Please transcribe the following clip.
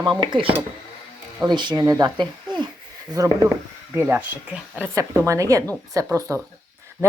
Муки, щоб лишньої не дати. І зроблю біляшики. Рецепт у мене є, ну це просто не.